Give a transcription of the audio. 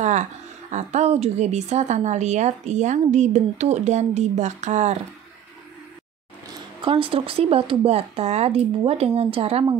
Atau juga bisa tanah liat yang dibentuk dan dibakar. Konstruksi batu bata dibuat dengan cara